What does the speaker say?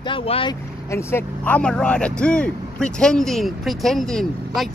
That way and said, "I'm a rider too." Pretending, pretending. Like.